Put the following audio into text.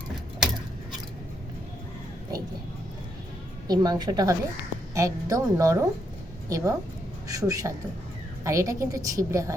এই যে এই মাংসটা হবে একদম নরম এবং সুস্বাদু, আর এটা কিন্তু ছিবড়ে হয়।